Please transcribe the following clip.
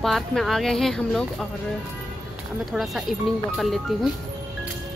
Park में आ गए हैं हम लोग और अब मैं थोड़ा सा इवनिंग वॉक कर लेती हूँ।